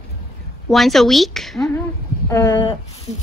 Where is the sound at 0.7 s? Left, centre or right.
Centre.